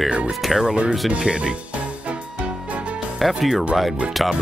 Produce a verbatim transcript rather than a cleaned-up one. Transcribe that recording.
With carolers and candy. After your ride with Thomas.